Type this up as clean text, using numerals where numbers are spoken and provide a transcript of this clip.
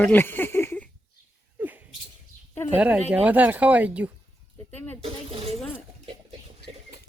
એટલે ભરાઈ ગયા, વધારે ખવાઈ ગયું. તો તમે જ ભરાઈ ગયા ઘણું.